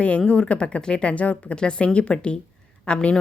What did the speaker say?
எங்கள் ஊருக்கு பக்கத்துலேயே தஞ்சாவூர் பக்கத்தில் செங்கிப்பட்டி அப்படின்னு.